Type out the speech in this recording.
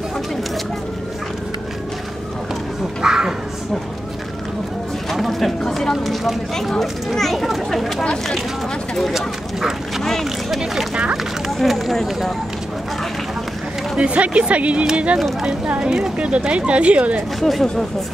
頭の2番目。うん、取れてた。で、さっき先に出たのってさ、ゆうくんと大ちゃんだよね。そうそうそうそう。